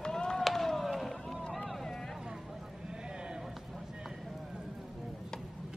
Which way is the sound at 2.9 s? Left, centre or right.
Right.